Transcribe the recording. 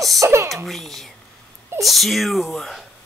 3, 2.